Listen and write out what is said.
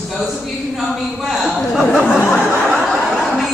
Those of you who know me well,